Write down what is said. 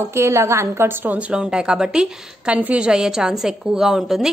ఒకేలాగా అన్కట్ స్టోన్స్లో ఉంటాయి కాబట్టి కన్ఫ్యూజ్ అయ్యే ఛాన్స్ ఎక్కువగా ఉంటుంది.